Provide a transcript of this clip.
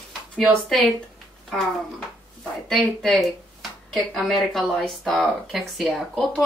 Jos teit tai teitte amerikkalaista keksiä.